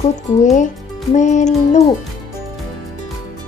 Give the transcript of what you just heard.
Ikut kuwe melu.